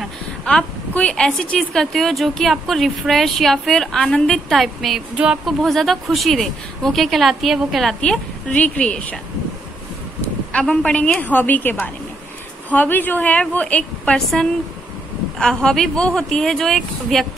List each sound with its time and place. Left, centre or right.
0.5 s a woman's voice: centre
4.6 s a woman's voice: centre
5.1 s speech: centre
5.4 s a woman's voice: centre
8.0 s speech: centre
10.5 s a woman's voice: centre
14.1 s speech: centre